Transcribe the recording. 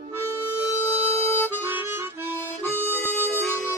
(no speech)